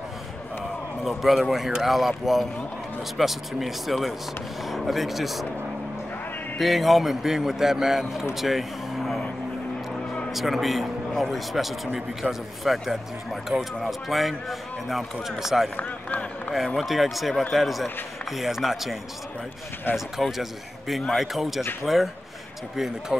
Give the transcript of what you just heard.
My little brother went here, Al Apuao. It was special to me and still is. I think just being home and being with that man, Coach A, it's going to be always special to me because of the fact that he was my coach when I was playing, and now I'm coaching beside him. And one thing I can say about that is that he has not changed, right? As a coach, being my coach as a player, to being the coach.